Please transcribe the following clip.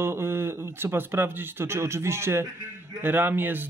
Trzeba sprawdzić to, czy oczywiście RAM jest.